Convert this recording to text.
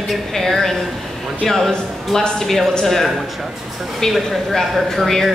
Good pair, and you know, I was blessed to be able to be with her throughout her career.